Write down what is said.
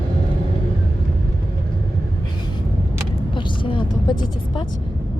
Patrzcie na to, będziecie spać?